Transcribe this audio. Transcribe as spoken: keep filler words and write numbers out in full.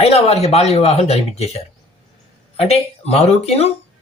అయినా వారికి బాల్య వివాహం జరిపించేశారు. అంటే మారూకిను.